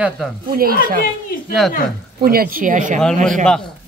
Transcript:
Pune aici. Iată. Pune aici, așa. Așa.